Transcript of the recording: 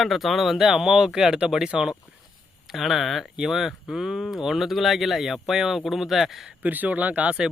சாணம் வந்து அம்மாவுக்கு அடுத்தபடி சாணம். ஆனால் இவன் ஒன்றுத்துக்கும் லாய்க்கில்லை. எப்போ இவன் குடும்பத்தை பிரித்து விடலாம், காசை.